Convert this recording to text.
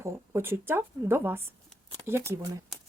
Почуття до вас. Які вони?